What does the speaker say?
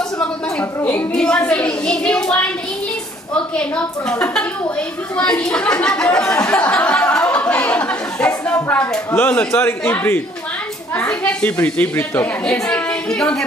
Sumagot ng Hebrew. If you want English, okay, no problem. If you want Hebrew, no problem. There's no problem. לא, לא, צריך עברית. You want? עברית, עברית טוב. We don't have.